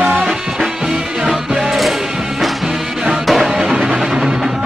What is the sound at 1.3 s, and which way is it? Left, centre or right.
Music, centre.